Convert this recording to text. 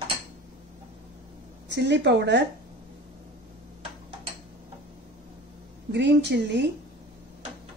Chilli powder, green chilli.